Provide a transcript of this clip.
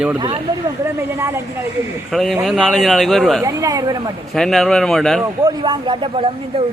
இடத்துல. நான் வருவேன் கிழமையில 4-5 நாளைக்கு வருவேன். கிழமை 4-5 நாளைக்கு வருவார். சனி ஞாயிறு வர மாட்டேன். சனி ஞாயிறு வர மாட்டார். கோழி வாங்க அட்டைப்பழம் இந்த.